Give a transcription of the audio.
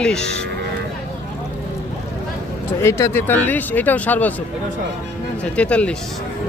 আচ্ছা, এইটা 43, এটাও 60 বছর। আচ্ছা, 43।